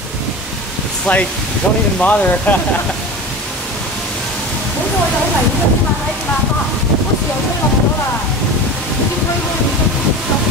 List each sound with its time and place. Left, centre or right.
1.1 s speech: centre